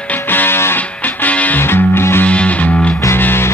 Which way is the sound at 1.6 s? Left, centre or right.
Left.